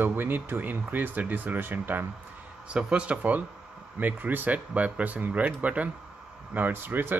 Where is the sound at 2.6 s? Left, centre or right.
Right.